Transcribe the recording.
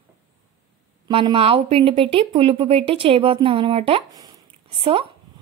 మనం ఆవు పిండి పెట్టి పులుపు పెట్టి చేయబోతున్నాం అనమాట. సో.